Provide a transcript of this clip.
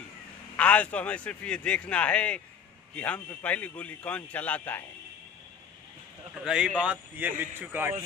आज तो हमें सिर्फ ये देखना है कि हम पे पहली गोली कौन चलाता है। रही बात ये बिच्छू काट।